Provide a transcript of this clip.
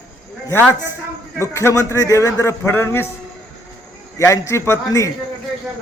ह्याच मुख्यमंत्री देवेंद्र फडणवीस यांची पत्नी.